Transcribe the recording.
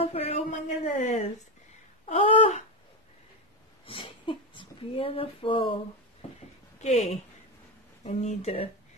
Her. Oh my goodness. Oh, she's beautiful. Okay, I need to.